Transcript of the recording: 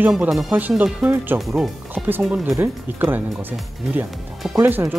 인퓨전보다는 훨씬 더 효율적으로 커피 성분들을 이끌어내는 것에 유리합니다. 퍼콜레이션을